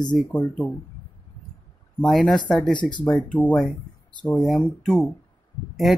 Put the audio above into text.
Is equal to minus 36 by 2y. So M2 at